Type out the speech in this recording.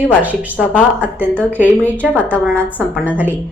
वार्षिक सभा अत्यंत खेळीमेळीच्या वातावरणात संपन्न झाली.